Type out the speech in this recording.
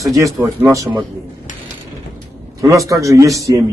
Содействовать в нашем обмене. У нас также есть семьи.